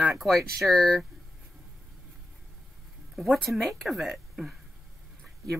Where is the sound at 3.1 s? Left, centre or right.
Centre.